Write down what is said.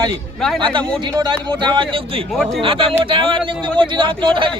आली. आता मोठी नोट आली, मोठा आवाज निघतोय. आता मोठा आवाज निघतोय, मोठी नोट आली.